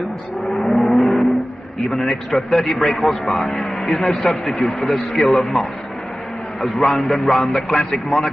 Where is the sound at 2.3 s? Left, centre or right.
Centre; by 3.8 s left.